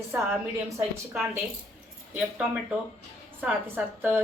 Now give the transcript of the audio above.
6 medium साईजचे कांदे, एक टोमॅटो, 6 ते 7.